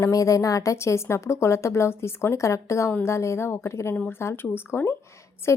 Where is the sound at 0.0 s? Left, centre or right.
Left.